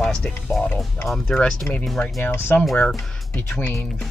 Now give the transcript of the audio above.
Plastic bottle. They're estimating right now somewhere between